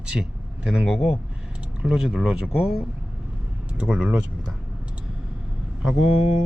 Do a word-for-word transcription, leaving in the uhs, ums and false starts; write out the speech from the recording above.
되는 거고, close 눌러주고 이걸 눌러줍니다. 하고.